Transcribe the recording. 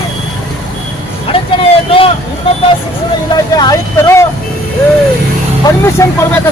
ಅಡಚಣೆಯನ್ನು ಉನ್ನತ ಶಿಕ್ಷಣ ಇಲಾಖೆ ಆಯುಕ್ತರು ಪರ್ಮಿಷನ್ ಕೊಡಬೇಕು.